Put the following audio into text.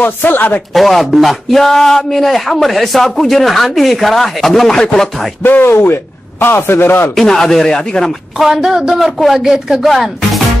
Oo sal adag. Oo adna? Yaa minay Xamar xisaab ku jirin waxaan dhihi karaahe. Adna maxay kula tahay? Boowe aa federaal. Inaa adeeray adigana. Qoondada dumarku waa geedka go'an.